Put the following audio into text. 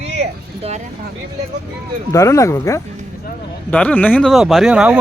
ಡಾರನ್ ಆಗ್ಬೇಕಾ? ಡಾರನ್ ಹಿಂದದ ಭಾರಿ ನಾವು.